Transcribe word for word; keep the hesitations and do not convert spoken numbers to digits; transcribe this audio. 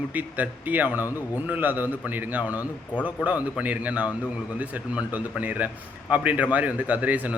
முட்டி தட்டி அவனை வந்து ஒன்றும் இல்லாத வந்து பண்ணிடுங்க, அவனை வந்து கொலை கூட வந்து பண்ணிடுங்க, நான் வந்து உங்களுக்கு வந்து செட்டில்மெண்ட் வந்து பண்ணிடுறேன் அப்படின்ற மாதிரி வந்து கதிரேசன்.